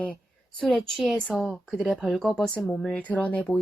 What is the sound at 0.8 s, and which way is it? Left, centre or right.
Speech, centre.